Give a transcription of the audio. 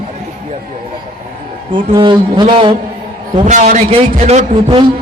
টুটুল হলো, তোমরা অনেকেই খেলো টুটুল।